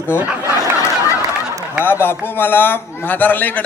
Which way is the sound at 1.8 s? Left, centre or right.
Left.